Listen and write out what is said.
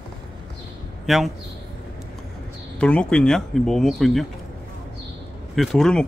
양. 돌 먹고 있냐? 뭐 먹고 있냐? 얘 돌을 먹고.